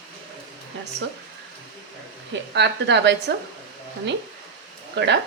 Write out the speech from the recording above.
असं हे आत दाबायचं आणि कडा.